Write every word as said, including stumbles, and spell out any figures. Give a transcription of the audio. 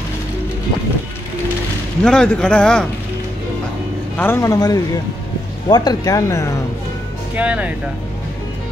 என்னடா இது கடை அரண்மனை மாதிரி இருக்கு. Water can. Can ஆயிட்டா.